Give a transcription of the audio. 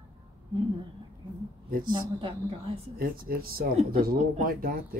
It's not without glasses. It's subtle. There's a little white dot there.